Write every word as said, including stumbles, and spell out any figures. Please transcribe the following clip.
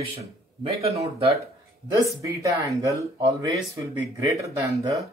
Make a note that this beta angle always will be greater than the